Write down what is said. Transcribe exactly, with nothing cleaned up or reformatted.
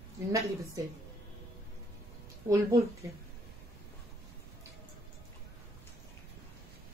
المقلي بالذات والبولتي.